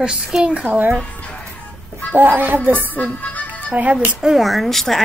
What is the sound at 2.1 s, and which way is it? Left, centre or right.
Speech, right.